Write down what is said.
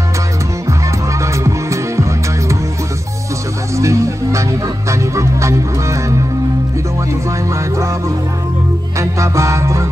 Who the f is your bestie? Danny bro, Danny bro, Danny bro. You don't want to find my trouble. Enter bathroom.